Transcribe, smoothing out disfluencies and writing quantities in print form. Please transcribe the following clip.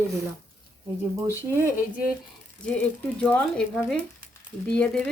দিলাম। এই যে বসিয়ে এই যে একটু জল এভাবে দিয়ে দেবে।